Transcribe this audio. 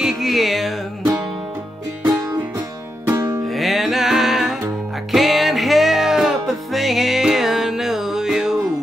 Again. And I can't help but thinking of you.